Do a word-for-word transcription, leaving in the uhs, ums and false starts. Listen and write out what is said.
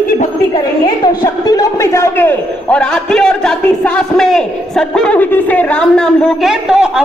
की भक्ति करेंगे तो शक्ति लोक में जाओगे और आती और जाती सांस में सदगुरु विधि से राम नाम लोगे तो।